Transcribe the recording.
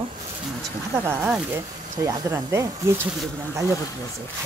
지금 하다가 이제 저희 아들한테 예초기를 그냥 날려버렸어요.